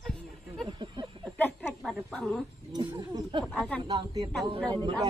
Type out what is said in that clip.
តែផ្លេចបាត់បងឲ្យ ម្ដងទៀត តាំងដើម។